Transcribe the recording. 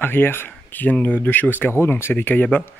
arrière qui viennent de chez Oscaro, donc c'est des Kayaba.